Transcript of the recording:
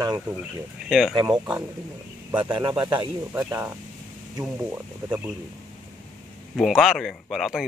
Nangtung kieu. Ya. Temokan tadi mah. Batana bata ieu, bata jumbo, bata beureum. Bongkar ya, padahal.